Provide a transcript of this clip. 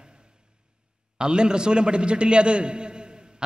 അള്ളാഹും റസൂലും പഠിപ്പിച്ചിട്ടില്ലേ അത്?